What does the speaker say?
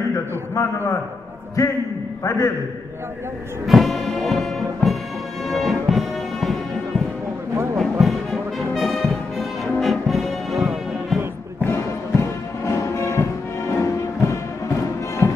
Леонида Тухманова «День Победы».